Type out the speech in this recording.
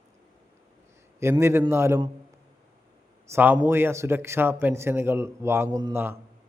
എന്നിരുന്നാലും സാമൂഹ്യ സുരക്ഷാ പെൻഷനുകൾ വാങ്ങുന്ന.